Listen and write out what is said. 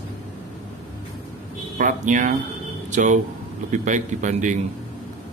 Platnya jauh lebih baik dibanding.